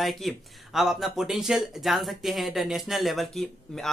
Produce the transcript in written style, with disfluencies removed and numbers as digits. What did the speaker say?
है कि आप अपना पोटेंशियल जान सकते हैं at national level की।